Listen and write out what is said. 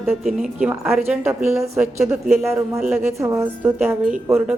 पद्धतीने किंवा अर्जंट आपल्याला स्वच्छ धुतलेला रुमाल लगेच हवा असतो त्यावेळी कोरडं.